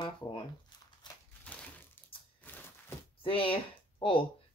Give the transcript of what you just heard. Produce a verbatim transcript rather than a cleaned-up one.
My phone. Then, oh,